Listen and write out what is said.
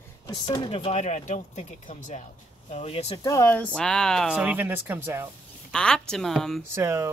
The center divider, I don't think it comes out. Oh, yes, it does. Wow. So even this comes out. Optimum. So.